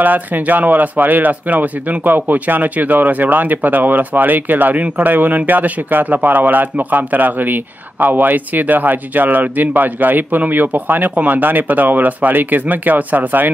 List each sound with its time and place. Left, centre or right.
0.0 s speech: right